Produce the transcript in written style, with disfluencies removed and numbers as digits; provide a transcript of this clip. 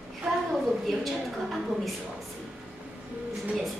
Chválil vlk dievčatko a pomyslel si. Znes.